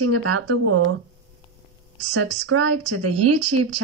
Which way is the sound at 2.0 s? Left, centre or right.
Right.